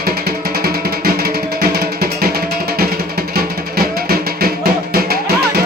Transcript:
(no speech)